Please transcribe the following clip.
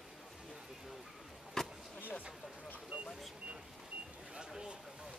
Сейчас он так немножко долбанет.